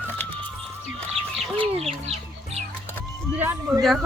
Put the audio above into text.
বিরাট বড়। দেখো।